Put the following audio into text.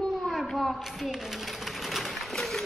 More boxes.